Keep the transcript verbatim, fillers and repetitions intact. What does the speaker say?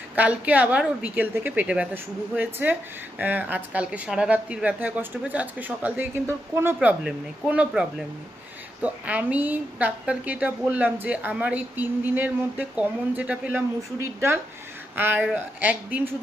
কালকে আবার ওর বিকেল থেকে পেটে ব্যথা শুরু হয়েছে। আজ কালকে সারা রাত্রির ব্যথায় কষ্ট পেয়েছে, আজকে সকাল থেকে কিন্তু ওর কোনো প্রবলেম নেই, কোনো প্রবলেম নেই। তো আমি ডাক্তারকে এটা বললাম যে আমার এই তিন দিনের মধ্যে কমন যেটা পেলাম মুসুরির ডাল, আর একদিন শুধু।